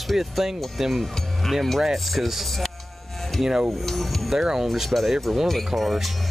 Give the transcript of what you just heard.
Be a thing with them rats, because you know they're on just about every one of the cars.